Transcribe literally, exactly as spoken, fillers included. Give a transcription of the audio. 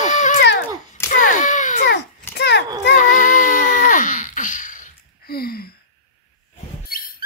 Ta, ta, ta, ta, ta.